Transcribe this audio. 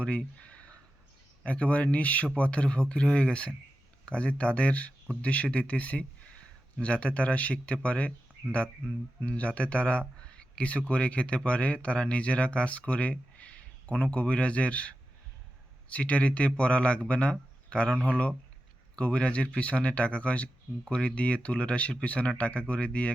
একেবারে নিঃস্ব পথের ফকির হয়ে গেছেন। কাজে তাদের উদ্দেশ্যে দিতেছি, যাতে তারা শিখতে পারে, যাতে তারা কিছু করে খেতে পারে, তারা নিজেরা কাজ করে কোনো কবিরাজের চিটারিতে পড়া লাগবে না। কারণ হলো কবিরাজের পিছনে টাকা করে দিয়ে, তুলারাশির পিছনে টাকা করে দিয়ে।